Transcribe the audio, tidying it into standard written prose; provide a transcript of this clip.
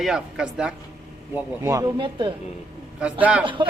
Yeah, Kazdak. หมวก Kilometer. Kazdak.